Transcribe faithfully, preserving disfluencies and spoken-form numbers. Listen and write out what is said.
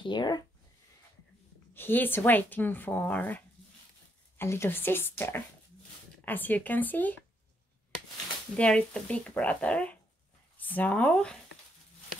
Here. He's waiting for a little sister. As you can see, there is the big brother. So.